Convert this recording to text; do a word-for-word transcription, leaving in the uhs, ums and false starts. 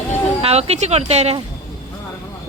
അവക്കിച്ച് കൊടുത്തേരെ.